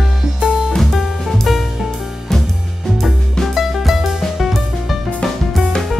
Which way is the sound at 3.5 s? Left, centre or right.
Centre.